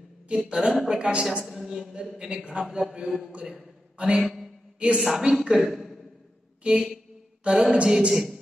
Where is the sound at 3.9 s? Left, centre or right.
Centre.